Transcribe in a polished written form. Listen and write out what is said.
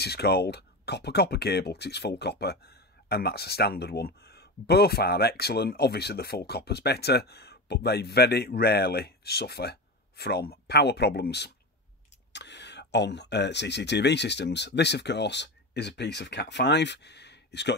This is called copper-copper cable because it's full copper, and that's a standard one. Both are excellent. Obviously the full copper's better, but they very rarely suffer from power problems on CCTV systems. This, of course, is a piece of Cat5. It's got